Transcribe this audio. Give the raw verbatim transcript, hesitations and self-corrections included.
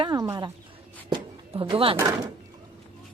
અમારા ભગવાન.